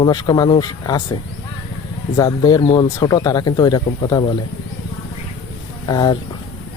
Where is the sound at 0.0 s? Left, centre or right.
Centre.